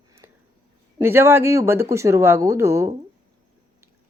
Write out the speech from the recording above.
ನಿಜವಾಗಿಯೂ ಬದುಕು ಶುರುವಾಗುವುದು.